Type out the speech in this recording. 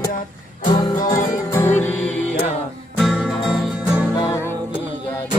অকলশৰীয়া।